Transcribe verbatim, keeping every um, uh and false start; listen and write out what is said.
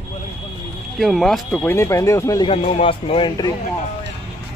क्यों मास्क तो कोई नहीं पहनते, उसमें लिखा no mask no entry.